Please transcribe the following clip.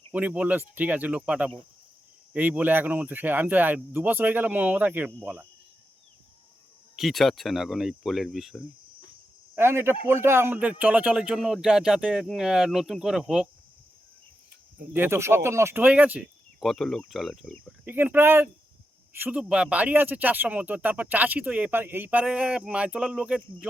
উনি বললো ঠিক আছে লোক পাঠাবো, এই বলে এখনো মতো সে আমি তো 2 বছর হয়ে গেল মমতাকে বলা। কি চাচ্ছেন এখন এই পোলের বিষয়ে? এখন এটা পোলটা আমাদের চলাচলের জন্য যাতে নতুন করে হোক, যেহেতু সব তো নষ্ট হয়ে গেছে। কত লোক চলাচল করে? এখানে প্রায় শুধু বাড়ি আছে 400 মতো, তারপর চাষি তো এপার এই পারে মাইতলার লোকের।